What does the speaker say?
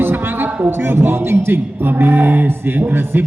ชาครับ ชื่อเพราะจริง ก็มีเสียงกระซิบ